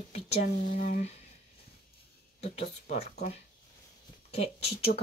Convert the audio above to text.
Il pigiamino tutto sporco che ci gioca.